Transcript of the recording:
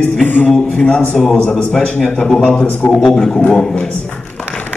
Відділу фінансового забезпечення та бухгалтерського обліку УМВС.